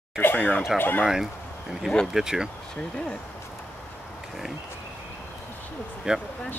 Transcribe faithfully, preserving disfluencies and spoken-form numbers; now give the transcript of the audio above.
Your finger on top of mine, and he Yeah. will get you. Sure did. Okay. Yep.